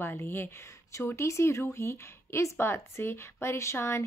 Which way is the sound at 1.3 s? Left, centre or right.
Left.